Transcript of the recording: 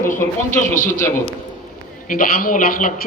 বছর, 50 বছর যাবত, কিন্তু আমল আখলাক।